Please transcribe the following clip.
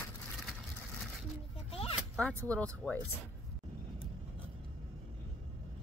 Lots of little toys.